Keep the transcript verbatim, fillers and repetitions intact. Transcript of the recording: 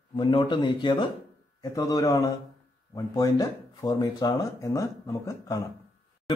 മുന്നോട്ട് നീക്കിയത് എത്ര ദൂരമാണ്? One point four metre ആണ് എന്ന് നമുക്ക് കാണാം.